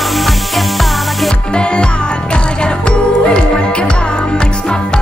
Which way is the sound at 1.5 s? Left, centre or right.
Left.